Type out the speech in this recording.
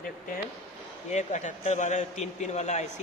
देखते हैं, ये एक 7812 3 पिन वाला आईसी।